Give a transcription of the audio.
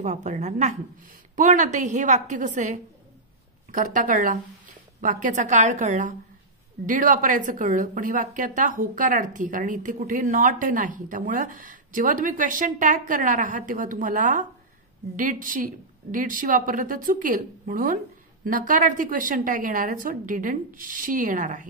वापरणार नाही. पण आता हे वाक्य कसं आहे? कर्ता कळला, वाक्याचा काळ कळला, डीड वापरायचं कळलं, पण हे वाक्य आता होकारार्थी, कारण इथे कुठे नॉट नाही. त्यामुळं जेव्हा तुम्ही क्वेश्चन टॅग करणार आहात तेव्हा तुम्हाला did she वापरलं तर चुकेल, म्हणून नकारार्थी क्वेश्चन टॅग येणार आहे. So didn't she येणार आहे.